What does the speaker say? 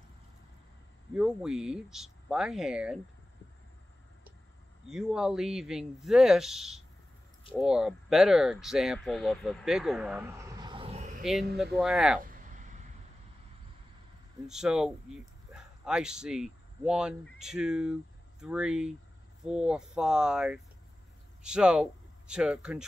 your weeds by hand, you are leaving this, or a better example of a bigger one, in the ground. And so I see 1, 2, 3, 4, 5. So to control